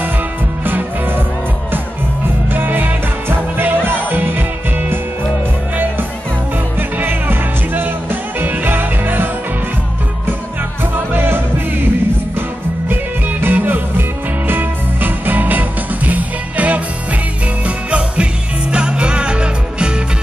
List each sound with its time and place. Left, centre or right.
0.7 s music: right
2.5 s music: right
7.0 s music: right
11.1 s music: right